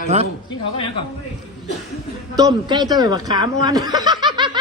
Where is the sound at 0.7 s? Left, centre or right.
Centre.